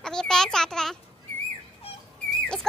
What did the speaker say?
अब ये पैर चाट रहा है। इसको।